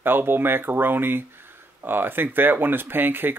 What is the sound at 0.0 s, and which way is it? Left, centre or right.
Speech, right.